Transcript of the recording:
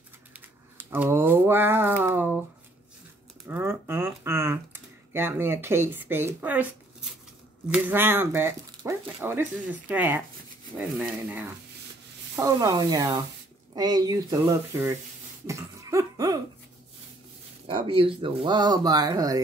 Oh, wow. Got me a Kate Spade. First design bag. Wait a minute. Oh, this is a strap. Wait a minute now. Hold on, y'all. I ain't used to luxury. I'm used to Walmart, honey.